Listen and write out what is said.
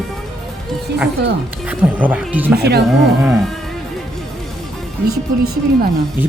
씻어서 한번 열어봐. 아끼지 말고. 드시라고. 20불이 11만 원.